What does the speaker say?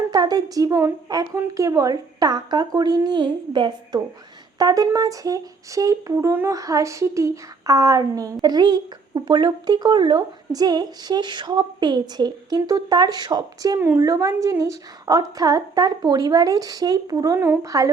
তাদের জীবন এখন কেবল টাকা কড়ি নিয়েই ব্যস্ত। তাদের মাঝে সেই পুরনো হাসিটি আর নেই। রিক উপলব্ধি করলো যে সে সব পেয়েছে, কিন্তু তার সবচেয়ে মূল্যবান জিনিস, অর্থাৎ তার পরিবারের সেই পুরনো ভালো।